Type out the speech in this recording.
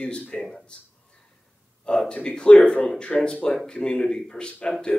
Payments. To be clear, from a transplant community perspective,